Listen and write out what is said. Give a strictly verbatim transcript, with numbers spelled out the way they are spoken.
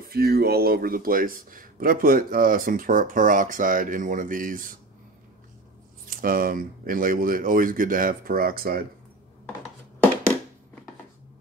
A few all over the place, but I put uh, some per peroxide in one of these um, and labeled it. Always good to have peroxide.